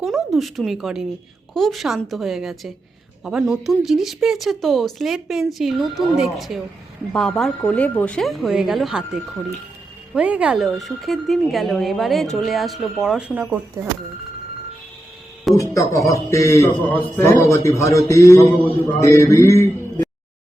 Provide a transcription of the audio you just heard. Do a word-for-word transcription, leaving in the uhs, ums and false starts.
কোনো দুষ্টুমি করেনি, খুব শান্ত হয়ে গেছে। বাবা নতুন জিনিস পেয়েছে তো, স্লেট পেন্সিল নতুন দেখছে ও। বাবার কোলে বসে হয়ে গেল হাতে খড়ি, হয়ে গেল সুখের দিন গেল। এবারে চলে আসলো পড়াশোনা করতে হবে। পুস্তক হস্তে ভগবতী ভারতী দেবী।